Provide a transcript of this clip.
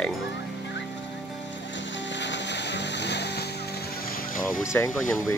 Buổi sáng có nhân viên.